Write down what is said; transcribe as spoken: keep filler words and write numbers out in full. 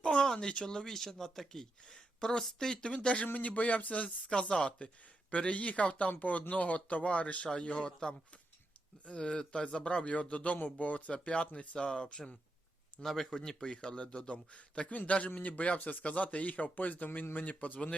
Поганий чоловічина такий. Простий, то він навіть мені боявся сказати. Переїхав там по одного товариша, його там, е, та й забрав його додому, бо це п'ятниця, в общем, на виходні поїхали додому. Так він навіть мені боявся сказати, я їхав поїздом, він мені подзвонив.